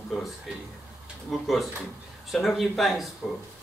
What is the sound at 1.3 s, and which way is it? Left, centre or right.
Speech, centre.